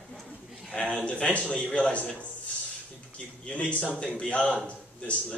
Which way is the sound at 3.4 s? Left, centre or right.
Left.